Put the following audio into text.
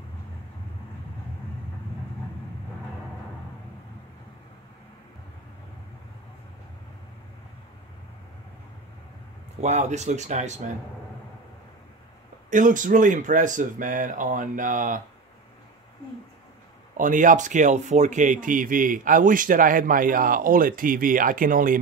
Wow, this looks nice, man. It looks really impressive, man, on the upscale 4K TV. I wish that I had my OLED TV. I can only